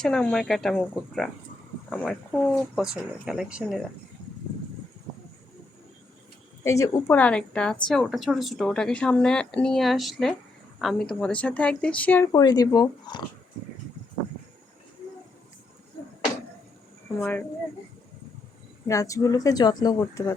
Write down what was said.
আমার কাটা মুকুটরা আমার খুব পছন্দের কালেকশন এরা। এই যে উপর আরেকটা আছে, ওটা ছোট ছোট, ওটাকে সামনে নিয়ে আসলে আমি তোমাদের সাথে একদিন শেয়ার করে দিব। আমার গাছগুলোকে যত্ন করতে পারছি।